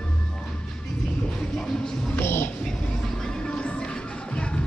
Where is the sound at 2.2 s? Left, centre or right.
Left.